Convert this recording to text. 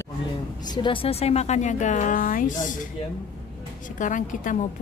Sudah selesai makannya, guys. Sekarang kita mau.